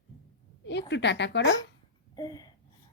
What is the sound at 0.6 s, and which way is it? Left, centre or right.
Speech, left.